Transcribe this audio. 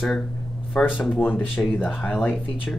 First, I'm going to show you the highlight feature.